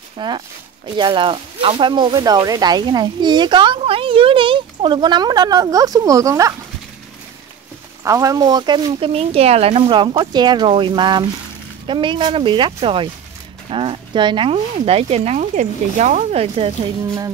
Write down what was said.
Đó. Bây giờ là ông phải mua cái đồ để đậy cái này. Gì vậy con? Con ấy dưới đi, con đừng có nắm cái đó, nó rớt xuống người con đó. Ông phải mua cái miếng che lại, năm rồi ông có che rồi mà cái miếng đó nó bị rách rồi. Đó, trời nắng, để trời nắng trời gió rồi thì.